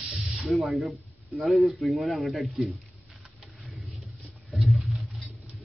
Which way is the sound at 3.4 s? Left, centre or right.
Centre.